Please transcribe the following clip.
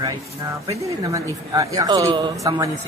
Right now, pwede rin naman if, actually, Oo. Someone is